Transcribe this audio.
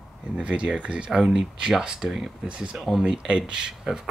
in the video because it's only just doing it. This is on the edge of